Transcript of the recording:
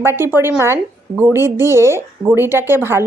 বাটি পরিমাণ গুঁড়ি দিয়ে গুঁড়িটাকে ভালো।